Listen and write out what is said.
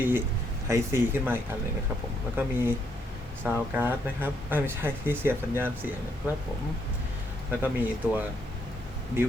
Type C ขึ้นมาอีกอันหนึ่งนะครับผม แล้วก็มี Sound Card นะครับไม่ใช่ที่เสียบสัญญาณเสียงนะครับผม แล้วก็มีตัว built